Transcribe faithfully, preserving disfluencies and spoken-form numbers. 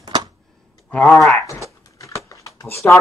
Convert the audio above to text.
All right. I'll start.